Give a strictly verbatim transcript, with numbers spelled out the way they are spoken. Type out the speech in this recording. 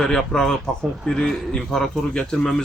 Yaprağı, Pakong biri, imparatoru getirmemiz.